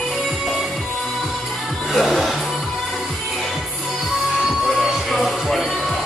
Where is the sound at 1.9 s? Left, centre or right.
Centre.